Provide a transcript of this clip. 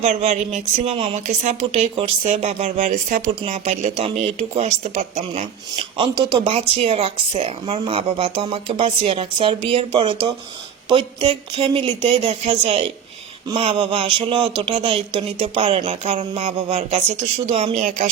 বাবার বাড়ি ম্যাক্সিমাম আমাকে সাপোর্টই করছে। বাবার বাড়ির সাপোর্ট না পাইলে তো আমি এটুকু আসতে পারতাম না। অন্তত বাঁচিয়ে রাখছে আমার মা বাবা, তো আমাকে বাঁচিয়ে রাখছে। আর বিয়ের পরে তো প্রত্যেক ফ্যামিলিতেই দেখা যায় মা বাবা আসলে অতটা দায়িত্ব নিতে পারে না, কারণ মা বাবার কাছে তো শুধু আমি একা।